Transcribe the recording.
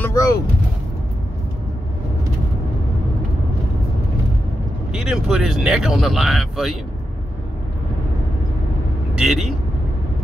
The road. He didn't put his neck on the line for you. Did he?